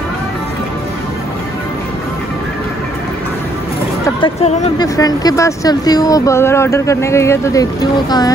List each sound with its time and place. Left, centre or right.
4.0 s speech: centre